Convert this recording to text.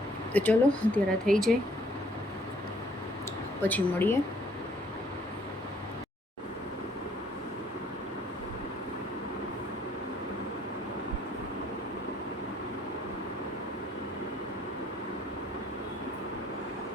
તો ચલો, અત્યારે થઈ જાય પછી મળીએ.